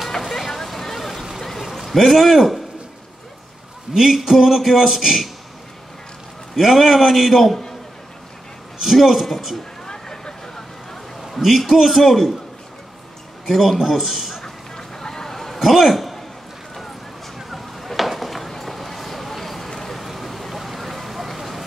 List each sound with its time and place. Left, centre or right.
0.2 s vehicle: centre
1.6 s a man's voice: centre
3.9 s a man's voice: centre
6.5 s a man's voice: centre
8.8 s a man's voice: centre
9.8 s vehicle: centre
11.4 s a man's voice: centre
13.5 s a man's voice: centre
14.4 s a sound: centre
15.6 s a man's voice: centre
17.4 s a sound: centre
19.7 s vehicle: centre